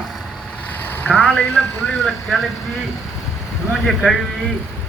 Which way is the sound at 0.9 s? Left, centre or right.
Left.